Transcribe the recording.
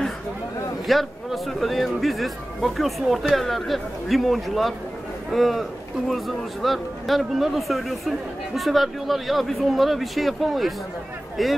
Yer parası ödeyen biziz. Bakıyorsun orta yerlerde limoncular, ıvır zıvırcılar. Yani bunları da söylüyorsun. Bu sefer diyorlar ya biz onlara bir şey yapamayız.